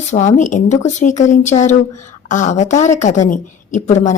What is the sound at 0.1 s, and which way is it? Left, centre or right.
A woman's voice, left.